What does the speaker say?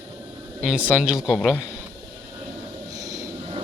İnsancıl kobra.